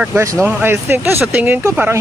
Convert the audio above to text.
Guys, no? I think, sa tingin ko parang